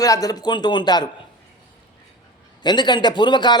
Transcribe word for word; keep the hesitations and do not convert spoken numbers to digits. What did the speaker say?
జరుపుకుంటూ ఉంటారు. ఎందుకంటే పూర్వకాలం.